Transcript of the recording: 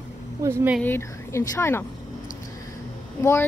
Was made in China. Why?